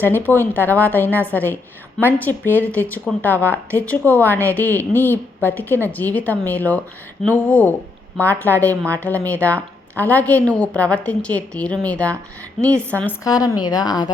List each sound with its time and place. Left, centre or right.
0.0 s a woman's voice: centre